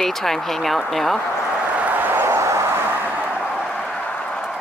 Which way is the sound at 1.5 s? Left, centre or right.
Right.